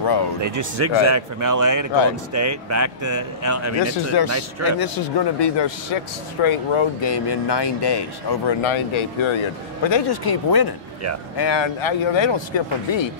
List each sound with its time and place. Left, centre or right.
0.0 s a sound: left
0.4 s a man's voice: right
4.6 s a man's voice: left
6.4 s speech: left
9.8 s a man's voice: left